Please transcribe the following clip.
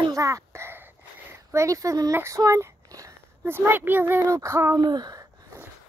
Lap. Ready for the next one? This might be a little calmer.